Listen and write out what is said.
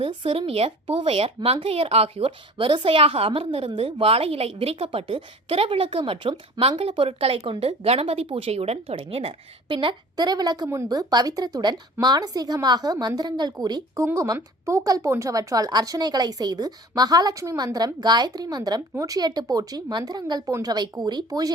சிறுமியர், பூவையர், மங்கையர் ஆகியோர் வரிசையாக அமர்ந்திருந்து வாழை இலை விரிக்கப்பட்டு திருவிளக்கு மற்றும் மங்கள பொருட்களை கொண்டு கணபதி பூஜையுடன் தொடங்கினர். பின்னர் திருவிளக்கு முன்பு பவித்திரத்துடன் மானசீகமாக மந்திரங்கள் கூறி குங்குமம், பூக்கள் போன்றவற்றால் அர்ச்சனைகளை செய்து மகாலட்சுமி மந்திரம், காயத்ரி மந்திரம், 108 போற்றி மந்திரங்கள் போன்றவை கூறி பூஜை.